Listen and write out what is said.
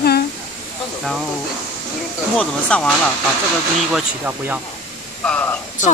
然后墨怎么上完了，把这个东西给我取掉，不要。这。